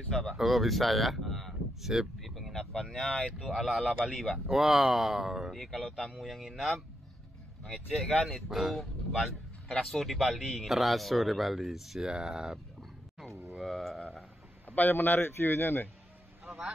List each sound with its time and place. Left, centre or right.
0.1 s speech: centre
13.3 s a sound: right
13.6 s speech: centre
14.8 s speech: left